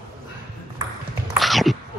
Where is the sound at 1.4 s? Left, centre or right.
Centre.